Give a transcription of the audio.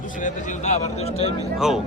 दुसऱ्या त्याची 10-12 दिवस टाइम आहे. हो.